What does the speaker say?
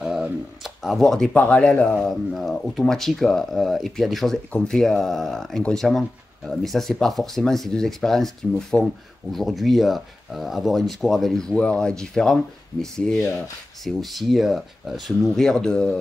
Avoir des parallèles automatiques, et puis il y a des choses qu'on fait inconsciemment. Mais ça, c'est pas forcément ces deux expériences qui me font aujourd'hui avoir un discours avec les joueurs différent, mais c'est aussi se nourrir.